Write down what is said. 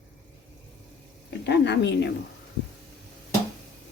এটা নামিয়ে নেব।